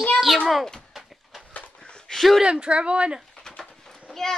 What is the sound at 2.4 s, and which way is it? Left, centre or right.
Speech, right.